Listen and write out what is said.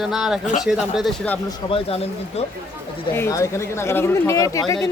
না, আর এখানে সে দামটা দেয় সেটা আপনারা সবাই জানেন কিন্তু। এই যে দেখেন, আর এখানে কেনাকাটা করে ঠকার ভয় নাই।